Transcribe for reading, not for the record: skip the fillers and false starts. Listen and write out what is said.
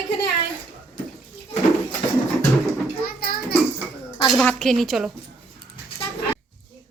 এখানে আয়। আগে ভাত খেয়ে নি, চলো।